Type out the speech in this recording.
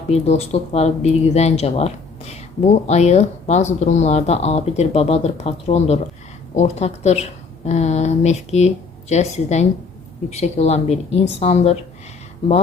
Bir dostluk var, bir güvence var. Bu ayı bazı durumlarda abidir, babadır, patrondur, ortaktır, mevkice sizden yüksek olan bir insandır.